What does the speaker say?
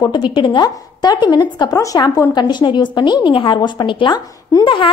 போட்டு விட்டுடுங்க. 30 மினிட்ஸ்க்கு அப்புறம் shampoo and conditioner use பண்ணி நீங்கள் ஹேர் வாஷ் பண்ணிக்கலாம். இந்த ஹேர்